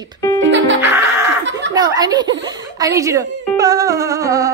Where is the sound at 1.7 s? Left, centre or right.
Centre.